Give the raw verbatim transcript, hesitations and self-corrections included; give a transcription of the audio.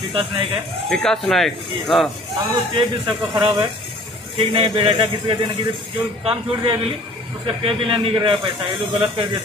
विकास नायक है। विकास नायक, हाँ। हम लोग पे भी सबका खराब है, ठीक नहीं। बेटा किसी के दिन किसी जो काम छोड़ दिया अगली उसका पे भी नहीं निकल रहा है पैसा, ये लोग गलत कर दिया।